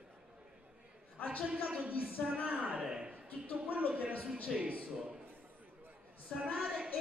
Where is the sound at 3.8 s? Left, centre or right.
Right.